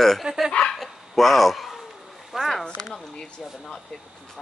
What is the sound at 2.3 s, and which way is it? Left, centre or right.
Speech, centre.